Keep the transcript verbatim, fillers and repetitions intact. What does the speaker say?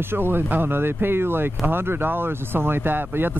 And I don't know, they pay you like a hundred dollars or something like that, but you have to